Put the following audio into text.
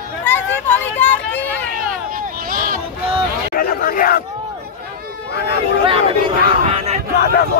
Rezim oligarki. Rakyat. Mana?